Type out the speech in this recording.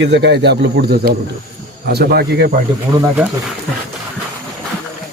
बाकीचं काय ते आपलं पुढचं चालू ठेवू. आता बाकी काय फाटे फोडू नका.